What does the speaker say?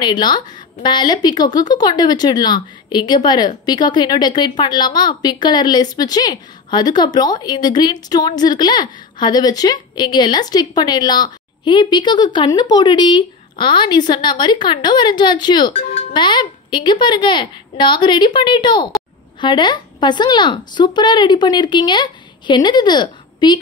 பண்ணிடலாம். மேலே பீகாக்குக்கு கொண்டு வச்சிடலாம். இங்கே பாரு, பீகாக்கு இன்னும் டெக்கரேட் பண்ணலாமா? Pink colour lace வச்சு அதுக்கப்புறம் இந்த கிரீன் ஸ்டோன்ஸ் இருக்குல்ல, அதை வச்சு இங்கே எல்லாம் ஸ்டிக் பண்ணிடலாம். ஏய் பீகாக்கு கண்ணு போடுடி. ஆ, நீ சொன்ன மாதிரி கண்ணு வரைஞ்சாச்சு. மேம் இங்கே பாருங்க, நாங்கள் ரெடி பண்ணிட்டோம். அட பசங்களா, சூப்பரா ரெடி பண்ணிருக்கீங்க. என்னது இது?